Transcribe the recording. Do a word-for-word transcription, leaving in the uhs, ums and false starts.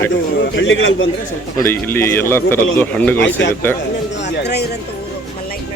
ಹಳ್ಳಿಗಳಲ್ಲಿ ಬಂದ್ರೆ ಸ್ವಲ್ಪ ನೋಡಿ, ಇಲ್ಲಿ ಎಲ್ಲ ಥರದ್ದು ಹಣ್ಣುಗಳು ಸಿಗುತ್ತೆ. ಇನ್ನೊಂದು ಹತ್ರ ಇರೋಂಥ ಊರು ಮಲ್ಲೈಕನ.